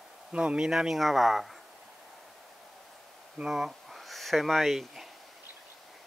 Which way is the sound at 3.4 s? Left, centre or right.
Centre.